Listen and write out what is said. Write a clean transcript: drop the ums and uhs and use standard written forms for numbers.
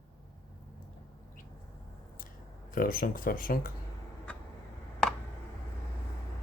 Forschung, Forschung.